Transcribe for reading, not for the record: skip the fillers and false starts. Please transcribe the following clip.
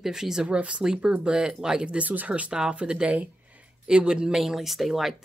If she's a rough sleeper, but like if this was her style for the day, it would mainly stay like